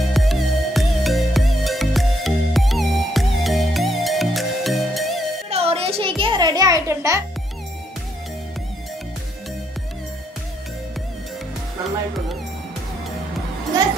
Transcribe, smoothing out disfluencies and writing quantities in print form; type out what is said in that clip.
Oreo shake ready ആയിട്ടുണ്ട്. നന്നായിട്ടുണ്ട്.